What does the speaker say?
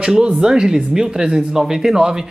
Los Angeles 1399.